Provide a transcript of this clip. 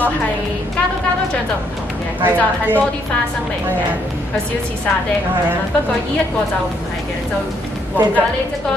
係加多加多醬就唔同嘅，佢就係多啲花生味嘅，有少少似沙爹咁樣啦。不過依一個就唔係嘅，就黃咖喱即係多。